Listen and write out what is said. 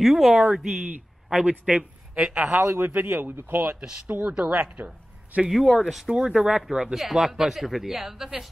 You are the, I would say, a Hollywood Video, we would call it the store director. So you are the store director of this Blockbuster Video. Yeah, the fish.